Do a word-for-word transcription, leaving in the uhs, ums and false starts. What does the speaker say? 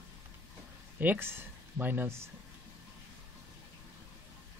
X minus.